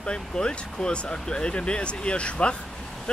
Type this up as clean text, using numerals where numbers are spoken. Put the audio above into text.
Beim Goldkurs aktuell, denn der ist eher schwach.